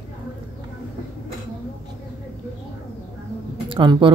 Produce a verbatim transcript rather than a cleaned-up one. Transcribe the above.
Kanpur.